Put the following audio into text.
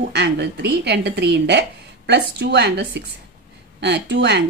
Angle 3, രണ്ട് 3 ഉണ്ട്, plus 2 angle 6, 2 angle.